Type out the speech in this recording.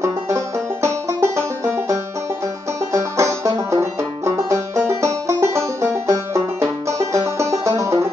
(no speech)